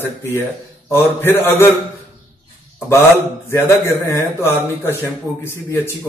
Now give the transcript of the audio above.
सकती है। और फिर अगर बाल ज्यादा गिर रहे हैं तो आर्निका शैम्पू किसी भी अच्छी।